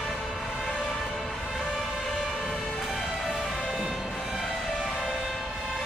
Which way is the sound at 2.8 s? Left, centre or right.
Centre.